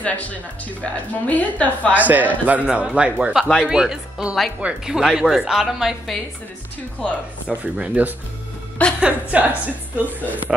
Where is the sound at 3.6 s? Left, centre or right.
Centre.